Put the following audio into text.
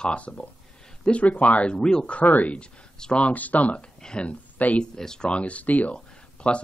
Possible. This requires real courage, strong stomach, and faith as strong as steel, plus